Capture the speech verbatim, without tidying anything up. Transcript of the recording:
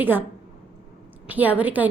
ఎవరికైనా.